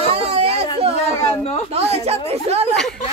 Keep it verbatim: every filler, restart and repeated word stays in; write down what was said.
Nada de eso. Ya ganó. No, échate sola.